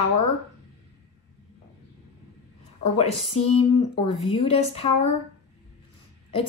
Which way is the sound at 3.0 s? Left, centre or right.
Left.